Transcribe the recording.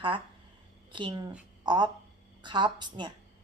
คะ King of Cups เนี่ย